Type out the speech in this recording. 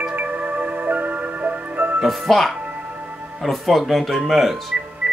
The fuck? How the fuck don't they match?